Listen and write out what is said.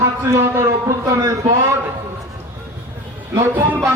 ছাত্র জনতার অভ্যুত্থানের পর নতুন।